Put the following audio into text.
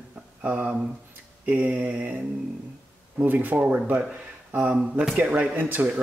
in moving forward. But let's get right into it.